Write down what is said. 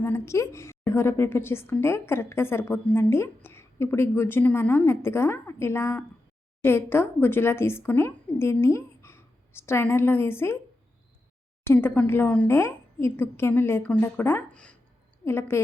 మనకి పులిహోర ప్రిపేర్ చేసుకుంటే కరెక్ట్గా సరిపోతుందండి. ఇప్పుడు ఈ గుజ్జుని మనం మెత్తగా ఇలా చేత్తో గుజ్జులా తీసుకుని దీన్ని స్ట్రైనర్లో వేసి చింతపండులో ఉండే ఈ తుక్కేమీ లేకుండా కూడా ఇలా.